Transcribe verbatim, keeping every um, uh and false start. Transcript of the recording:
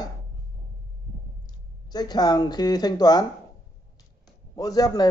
Check hàng khi thanh toán. Mẫu dép này.